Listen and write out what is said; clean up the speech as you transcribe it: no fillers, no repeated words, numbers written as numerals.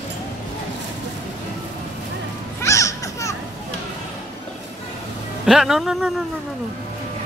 No, no, no, no, no, no, no.